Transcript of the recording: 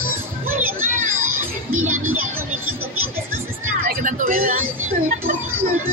Huele mal. Mira, mira, conejito, qué apestoso está. Ay, qué tanto ve, ¿verdad?